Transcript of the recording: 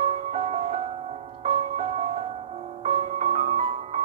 (no speech)